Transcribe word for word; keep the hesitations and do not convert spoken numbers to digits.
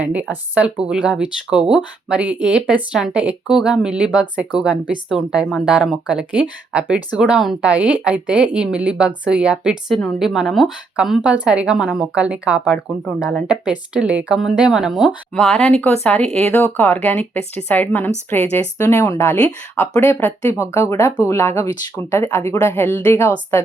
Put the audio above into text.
అండి. అస్సలు పువ్వులుగా విచ్చుకోవు. మరి ఏ పెస్ట్ అంటే ఎక్కువగా మిల్లీ బగ్స్ ఎక్కువగా కనిపిస్తూ ఉంటాయి మందార మొక్కలకి. అపిడ్స్ కూడా ఉంటాయి. అయితే ఈ మిల్లీ బగ్స్, ఈ అపిడ్స్ నుండి మనము కంపల్సరీగా మన మొక్కల్ని కాపాడుకుంటూ ఉండాలంటే పెస్ట్ లేకముందే మనము వారానికోసారి ఏదో ఒక ఆర్గానిక్ పెస్టిసైడ్ మనం స్ప్రే చేస్తూనే ఉండాలి. అప్పుడే ప్రతి మొక్క కూడా పువ్వులాగా విచ్చుకుంటుంది. అది కూడా హెల్తీగా వస్తుంది.